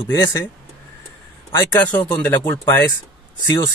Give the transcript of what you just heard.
Estupideces. Hay casos donde la culpa es sí o sí.